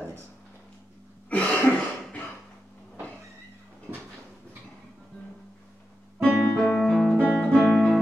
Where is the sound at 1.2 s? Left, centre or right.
Centre.